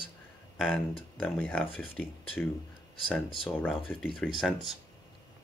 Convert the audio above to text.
And then we have 52 cents or around 53 cents.